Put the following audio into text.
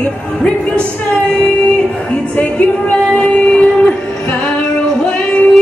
Ricochet, you take your aim, far away.